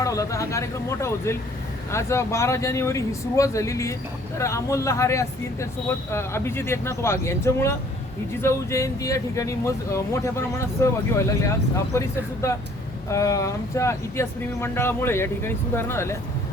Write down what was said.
वाढवला तर हा कार्यक्रम मोठा होत जाईल. आज 12 जानेवारी ही सुरुवात झालेली आहे. तर अमोल लहारे असतील, त्यासोबत अभिजित एकनाथ वाघ यांच्यामुळं ही जिजाऊ जयंती या ठिकाणी मोठ्या प्रमाणात सहभागी व्हायला लागले. आज हा परिसरसुद्धा आमच्या इतिहासप्रेमी मंडळामुळे या ठिकाणी सुधारणा झाल्या.